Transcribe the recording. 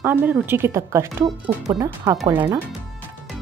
ಆಮೇಲೆ ರುಚಿಗೆ ತಕ್ಕಷ್ಟು ಉಪ್ಪನ್ನು ಹಾಕ್ಕೊಳ್ಳೋಣ.